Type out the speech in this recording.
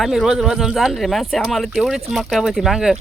आम्ही रोज रोज जाणारे माणसं, आम्हाला तेवढीच मका होती मागं.